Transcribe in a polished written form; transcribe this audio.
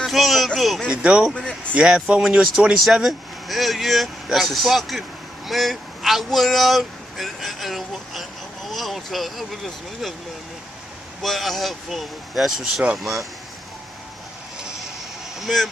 Totally do. You do? You had fun when you was 27? Hell yeah. I fucking, man, I went out and I won't tell you, it doesn't matter, man. But I have fun, man. That's what's up, man. Man.